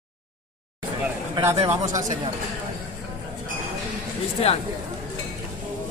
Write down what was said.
Espérate, vamos a enseñar. Cristian.